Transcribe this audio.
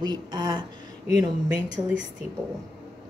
We are, mentally stable.